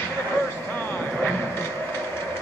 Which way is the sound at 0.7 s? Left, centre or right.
Left.